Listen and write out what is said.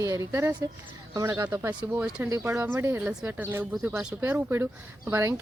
તૈયારી કરે છે. હમણાં કાં તો પાછી બહુ જ ઠંડી પડવા મળી, એટલે સ્વેટર ને એવું બધું પાછું પહેરવું પડ્યું. અમારે.